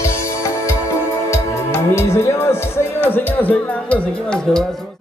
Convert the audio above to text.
Y seguimos, seguimos, seguimos bailando, seguimos con más.